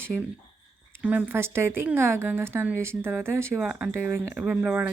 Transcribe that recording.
మేము ఫస్ట్ అయితే ఇంకా గంగా స్నానం చేసిన తర్వాత శివ అంటే వేములవాడ.